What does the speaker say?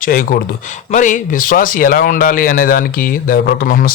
చేయకూడదు. మరి విశ్వాసి ఎలా ఉండాలి అనే దానికి దైవప్రవక్త ముహమ్మద్.